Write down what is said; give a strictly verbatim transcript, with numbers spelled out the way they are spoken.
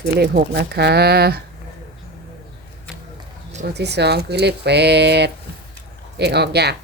คือเลขหกนะคะ ตัวที่สองคือเลขแปด เลขออกยาก